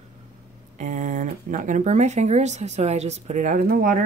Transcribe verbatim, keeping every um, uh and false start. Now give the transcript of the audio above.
And I'm not gonna burn my fingers, so I just put it out in the water.